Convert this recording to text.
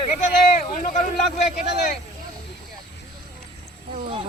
কেটে দে, অন্য কারুর লাগবে, কেটে দে।